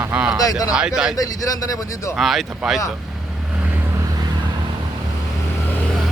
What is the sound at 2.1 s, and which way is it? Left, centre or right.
Speech, centre.